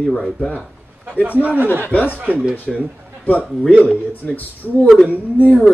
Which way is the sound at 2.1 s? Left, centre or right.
Right.